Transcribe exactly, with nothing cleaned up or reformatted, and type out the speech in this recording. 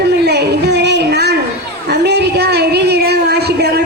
இல்லை. இதுவரை நான் அமெரிக்கா இருக்கிற வாஷிங்டன்.